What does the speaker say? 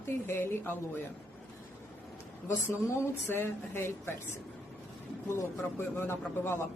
Гелі алоє. В основному це гель персик. Вона пропивала.